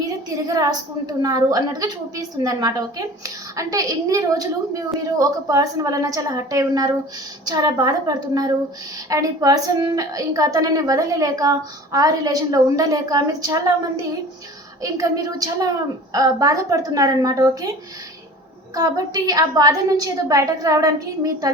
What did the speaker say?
మీరే తిరిగి రాసుకుంటున్నారు అన్నట్టుగా చూపిస్తుంది అనమాట. ఓకే, అంటే ఇన్ని రోజులు మీరు ఒక పర్సన్ వలన చాలా హర్ట్ అయి ఉన్నారు, చాలా బాధపడుతున్నారు. అండ్ ఈ పర్సన్ ఇంకా తనని వదలలేక, ఆ రిలేషన్లో ఉండలేక మీరు చాలామంది ఇంకా మీరు చాలా బాధపడుతున్నారనమాట. ఓకే, కాబట్టి ఆ బాధ నుంచి ఏదో బయటకు రావడానికి మీ తల